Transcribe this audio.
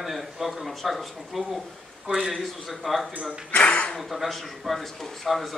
Lokalnom šahovskom klubu koji je izuzetno aktivan i unutar našeg županijskog saveza.